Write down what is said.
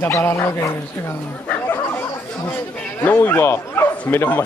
Pararlo que llega. No, uy, va. Menos mal.